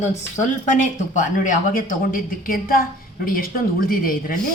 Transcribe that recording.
ಒಂದು ಸ್ವಲ್ಪನೇ ತುಪ್ಪ ನೋಡಿ, ಅವಾಗೆ ತೊಗೊಂಡಿದ್ದಕ್ಕೆ ಅಂತ ನೋಡಿ ಎಷ್ಟೊಂದು ಉಳಿದಿದೆ ಇದರಲ್ಲಿ.